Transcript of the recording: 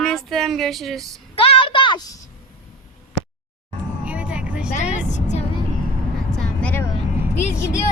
Neslihan, görüşürüz. Kardeş. Evet arkadaşlar. Ben nasıl çıkacağım ya? Ha, tamam, merhaba. Biz gidiyoruz.